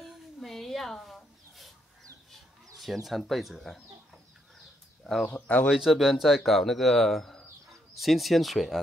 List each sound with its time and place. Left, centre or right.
0.0 s a sound: centre
2.3 s speech: centre
5.0 s speech: centre
5.3 s speech: left
5.8 s speech: centre